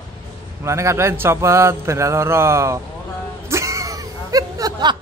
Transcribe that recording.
Mulane kathoke dicopot ben ra lara.